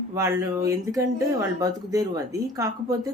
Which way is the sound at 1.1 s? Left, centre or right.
Centre.